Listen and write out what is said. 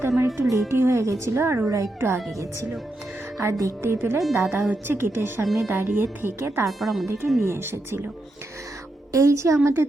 আমার একটু লেটই হয়ে গেছিলো আর ওরা একটু আগে গেছিলো। আর দেখতেই পেলে দাদা হচ্ছে গেটের সামনে দাঁড়িয়ে থেকে তারপর আমাদেরকে নিয়ে এসেছিল। এই যে আমাদের।